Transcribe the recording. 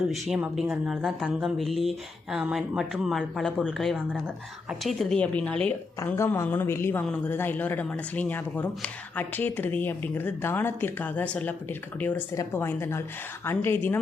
விஷயம் அப்படிங்கிறதுனால தான் தங்கம், வெள்ளி மற்றும் பல பொருட்களை வாங்குறாங்க. அட்சய திருதியை அப்படின்னாலே தங்கம் வாங்கணும், வெள்ளி வாங்கணுங்கிறது தான் எல்லோரோட மனசுலையும் ஞாபகம் வரும். அட்சய திருதியை அப்படிங்கிறது தானத்திற்காக சொல்லப்பட்டிருக்கக்கூடிய ஒரு சிறப்பு வாய்ந்த நாள். அன்றைய தினம்.